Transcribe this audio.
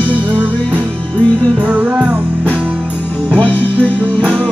Her in, breathing her out. Watch you pick her up.